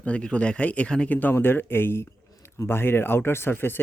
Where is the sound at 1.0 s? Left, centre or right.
Left.